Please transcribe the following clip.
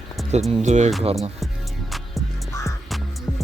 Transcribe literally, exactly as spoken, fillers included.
Тут, ну, диви, як гарно.